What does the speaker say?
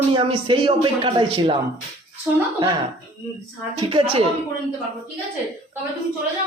আমি সেই অপেক্ষাটাই ছিলাম। শোনো, তোমার হ্যাঁ, ঠিক আছে। সাহায্য ছাড়াও আমি করে নিতে পারবো, ঠিক আছে? তবে তুমি চলে যাও।